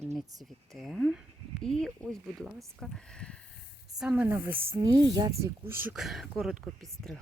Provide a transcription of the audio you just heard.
Не цвіте. І ось, будь ласка, саме навесні я цей кущик коротко підстригла.